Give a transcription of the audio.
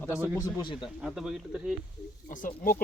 आता असं भुसभुशीत आहे. आता बघितलं तर हे असं मोकळं.